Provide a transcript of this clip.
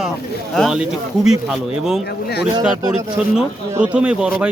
Quality খুবই ভালো এবং পরিষ্কার পরিচ্ছন্ন। প্রথমে বড় ভাই।